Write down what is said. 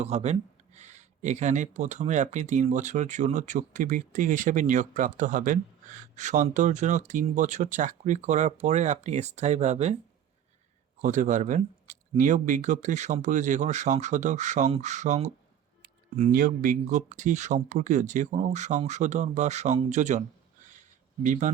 হবেন। এখানে প্রথমে আপনি 3 বছরের জন্য চুক্তিভিত্তিক হিসেবে নিয়োগপ্রাপ্ত হবেন। সন্তোষজনক 3 বছর চাকরি করার পরে আপনি স্থায়ীভাবে হতে পারবেন। নিয়োগ বিজ্ঞপ্তি সম্পর্কে যে কোনো সংশোধন, নিয়োগ বিজ্ঞপ্তি সম্পর্কিত যে কোনো সংশোধন বা সংযোজন বিমান।